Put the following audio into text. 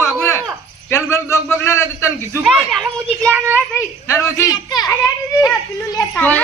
આગું રે. પેલું પેલું દોગ બોગ ના લે તો તને કીધું કોઈ. એ પેલો મુજી લેવાનો હે ભાઈ. હેડ ઓછી. અરે પેલું લે.